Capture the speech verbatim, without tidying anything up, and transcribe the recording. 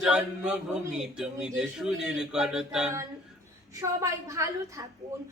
জন্মভূমি তুমি যে সুরের কলতান। সবাই ভালো থাকুন।